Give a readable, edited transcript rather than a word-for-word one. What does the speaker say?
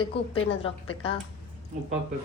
ಉಪ್ಪೇನಾದರೂ ಹಾಕ್ಬೇಕಾ? ಉಪ್ಪು ಹಾಕ್ಬೇಕು.